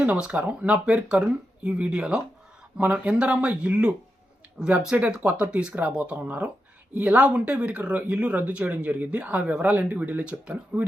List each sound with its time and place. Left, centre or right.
0.0 s speech: centre